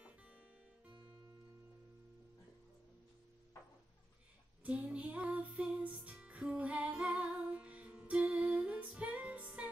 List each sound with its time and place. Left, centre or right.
0.0 s music: centre
4.6 s music: centre